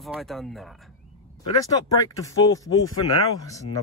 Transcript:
Have I done that? But let's not break the fourth wall for now. That's another.